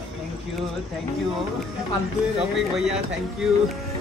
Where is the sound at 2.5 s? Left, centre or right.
Centre.